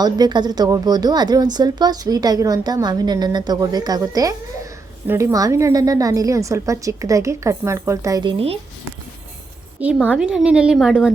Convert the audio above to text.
ಯಾವ್ದು ಬೇಕಾದರೂ ತೊಗೊಳ್ಬೋದು, ಆದರೆ ಒಂದು ಸ್ವಲ್ಪ ಸ್ವೀಟ್ ಆಗಿರುವಂಥ ಮಾವಿನ ಹಣ್ಣನ್ನು ತೊಗೊಳ್ಬೇಕಾಗುತ್ತೆ. ನೋಡಿ, ಮಾವಿನ ಹಣ್ಣನ್ನು ನಾನಿಲ್ಲಿ ಒಂದು ಸ್ವಲ್ಪ ಚಿಕ್ಕದಾಗಿ ಕಟ್ ಮಾಡ್ಕೊಳ್ತಾ ಇದ್ದೀನಿ. ಈ ಮಾವಿನ ಹಣ್ಣಿನಲ್ಲಿ ಮಾಡುವಂಥ